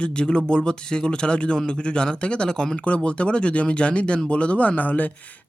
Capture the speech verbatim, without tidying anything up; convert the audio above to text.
যেগুলো বলবো সেগুলো ছাড়াও যদি অন্য কিছু জানার থাকে, তাহলে কমেন্ট করে বলতে পারো। যদি আমি জানি, দেন বলে দেবো, আর নাহলে।